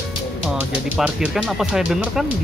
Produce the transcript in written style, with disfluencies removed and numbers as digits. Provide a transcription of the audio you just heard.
Jadi parkir kan apa saya dengar kan.